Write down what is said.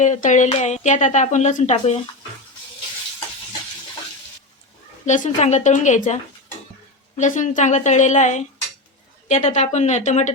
तळलेले आहे. त्यात आता आपण लसूण टाकूया. लसूण चांगला तळून घ्यायचा. लसूण चांगला तळलेला आहे. त्यात आता आपण टमाटर.